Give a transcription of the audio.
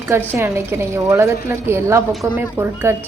பொருட்காட்சி நினைக்கிறேன். உலகத்தில் இருக்க எல்லா பக்கமுமே பொருட்காட்சி.